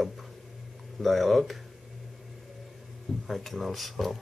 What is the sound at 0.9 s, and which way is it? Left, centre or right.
Speech, centre.